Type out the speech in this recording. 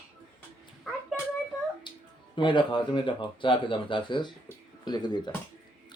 তুমি এটা খাও, তুমি এটা খাও, চা খেতে আমি চা শেষ লিখে দিই এটা।